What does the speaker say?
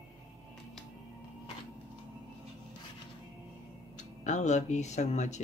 I love you so much.